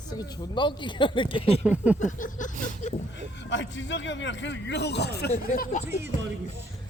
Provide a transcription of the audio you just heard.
쓰기 존나 웃기게 하는 게임. 아, 진석이 형이랑 계속 이러고 갔어. 꼬챙이도 아니고.